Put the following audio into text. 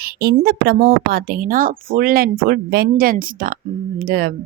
இந்த ப்ரமோவை பார்த்தீங்கன்னா full and full vengeance தான். இந்த.